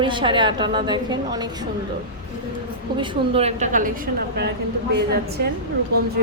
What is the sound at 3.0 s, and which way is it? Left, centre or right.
Speech, centre.